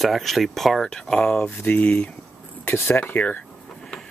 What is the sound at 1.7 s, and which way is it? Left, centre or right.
Speech, left.